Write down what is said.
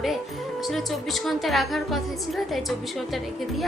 আসলে 24 ঘন্টা রাখার কথা ছিল, তাই 24 ঘন্টা রেখে দিয়ে।